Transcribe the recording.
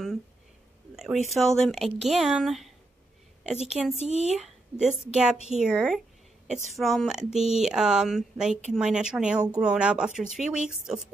Refill them again. As you can see, this gap here, it's from the like my natural nail grown up after 3 weeks. Of